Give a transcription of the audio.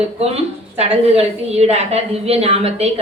இருக்கும் சடங்குகளுக்கு ஈடாக திவ்ய நாமத்தை.